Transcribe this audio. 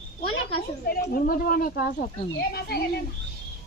অনেক আছে। ওর মধ্যে অনেক আছে এখন।